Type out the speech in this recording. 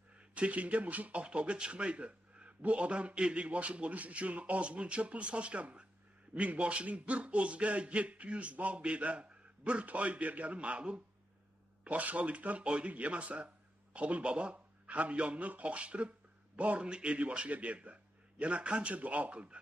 Tekinga mushuk oftobga chiqmaydi. Bu odam ellikboshi bo'lish uchun ozmuncha pul sochganmi? Mingboshining bir o'ziga 700 bog' beda, bir toy bergani ma'lum. Podsholikdan oylik yemasa, Qobil bobo hamyonni qoqishtirib, borini ellikboshiga berdi. Yana qancha duo qildi.